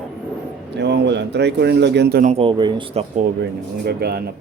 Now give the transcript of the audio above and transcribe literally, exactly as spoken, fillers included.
Ewan ko lang. Try ko rin lagyan to ng cover, yung stock cover niya, kung gagana.